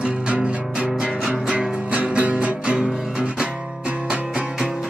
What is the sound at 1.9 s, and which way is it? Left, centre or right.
Music, right.